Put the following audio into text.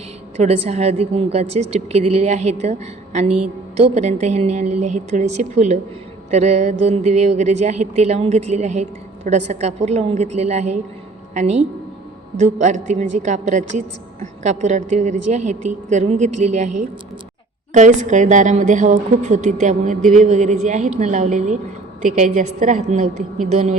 थोडंसं हळदी कुंकाचेच टिपके दिलेले आहेत आणि तोपर्यंत ह्यांनी आणलेले आहेत थोडेसे फुलं. तर दोन दिवे वगैरे जे आहेत ते लावून घेतलेले आहेत, थोडासा कापूर लावून घेतलेला आहे आणि धूप आरती म्हणजे कापराचीच कापूर आरती वगैरे जी आहे ती करून घेतलेली आहे. सकाळी सकाळी दारामध्ये हवा खूप होती, त्यामुळे दिवे वगैरे जे आहेत ना लावलेले ते काही जास्त राहत नव्हते. मी दोन.